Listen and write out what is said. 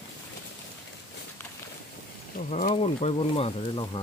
เราหาวนไปวนมาแต่เราหา